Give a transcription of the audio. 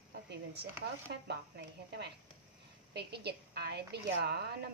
Vì mình sẽ hớt hết bọt này ha các bạn. Vì cái dịch bây giờ nó.